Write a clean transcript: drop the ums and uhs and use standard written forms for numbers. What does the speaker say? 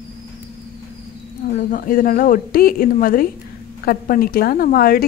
அவ்வளோதான். இது நல்லா ஒட்டி இந்த மாதிரி கட் பண்ணிக்கலாம். நம்ம ஆல்ரெடி